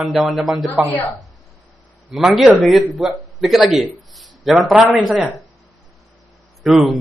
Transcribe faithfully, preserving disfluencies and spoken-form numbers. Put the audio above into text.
Zaman zaman Jepang. Manggil. Memanggil dikit, dikit lagi. Zaman perang nih misalnya. Dung.